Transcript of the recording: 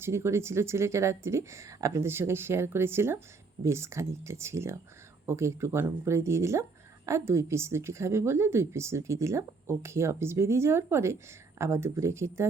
খিচুড়ি করেছিল ছেলেটা রাত্রিরে, আপনাদের সঙ্গে শেয়ার করেছিলাম, বেশ খানিকটা ছিল, ওকে একটু গরম করে দিয়ে দিলাম। আর 2 পিস রুটি খাবে বললে 2 পিস রুটি দিলাম। ও খেয়ে অফিস বেরিয়ে যাওয়ার পরে আবার দুপুরে খেতে।